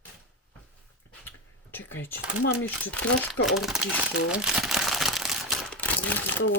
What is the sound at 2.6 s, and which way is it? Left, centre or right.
Speech, centre.